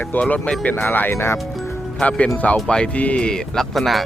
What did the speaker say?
ตัวรถไม่เป็นอะไรนะครับ ถ้าเป็นเสาไฟที่ลักษณะ